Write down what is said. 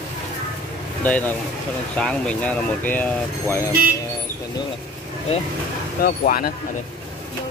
Đây là suất ăn sáng của mình nha, là một cái quả, cái nước này. Ê, nó quả này, à đây.